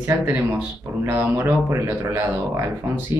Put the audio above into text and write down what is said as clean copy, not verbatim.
Tenemos por un lado a Moreau, por el otro lado a Alfonsín.